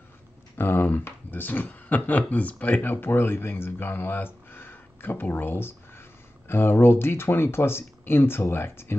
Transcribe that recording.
Despite how poorly things have gone the last couple rolls. Roll d20 plus intellect. In